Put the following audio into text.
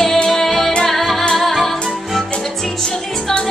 That the teacher least.